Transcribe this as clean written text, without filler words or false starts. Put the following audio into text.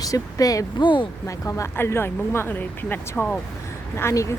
Super bon หมายความว่าอร่อยมากๆเลยพี่แมทชอบและอันนี้ก็